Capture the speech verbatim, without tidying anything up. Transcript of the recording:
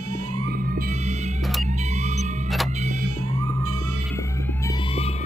(no speech)